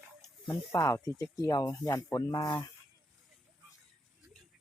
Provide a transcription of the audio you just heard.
มันฟ้าวที่จะเกี่ยว ย้านฝนมา